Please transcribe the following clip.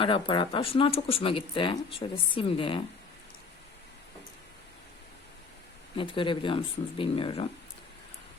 Ara aparatlar. Şunlar çok hoşuma gitti. Şöyle simli. Net görebiliyor musunuz bilmiyorum.